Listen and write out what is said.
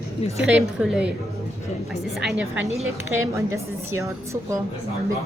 Crème Brûlée. Es ist eine Vanillecreme und das ist hier Zucker mit.